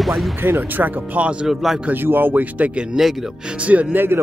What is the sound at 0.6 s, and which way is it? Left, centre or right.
Speech, right.